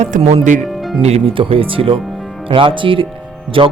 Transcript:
মন্দির নির্মিত হয়েছিল। রাঁচির।